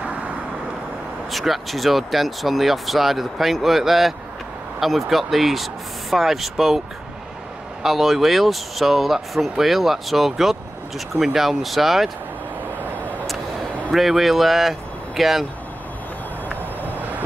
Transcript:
Scratches or dents on the offside of the paintwork there. And we've got these 5-spoke alloy wheels, so that front wheel, that's all good. Just coming down the side. Rear wheel there, again,